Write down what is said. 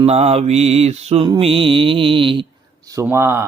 నావి సుమీ సుమా.